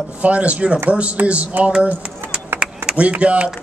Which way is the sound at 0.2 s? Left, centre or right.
Right.